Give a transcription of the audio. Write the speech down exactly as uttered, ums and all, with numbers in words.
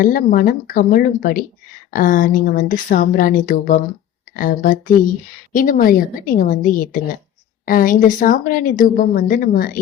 நல்ல மனம் கமழும்படி நீங்கள் வந்து சாம்பிராணி தூபம், பத்தி இந்த மாதிரியாக நீங்கள் வந்து ஏற்றுங்க. இந்த சாம்பிராணி தூபம் வந்து நம்ம.